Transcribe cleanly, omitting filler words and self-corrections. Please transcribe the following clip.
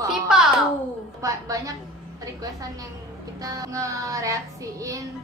K-pop. Banyak requestan yang kita ngereaksiin.